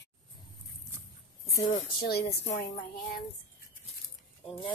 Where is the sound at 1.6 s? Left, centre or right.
Left.